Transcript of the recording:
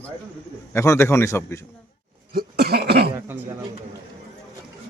এখনো দেখোনি সব কিছু।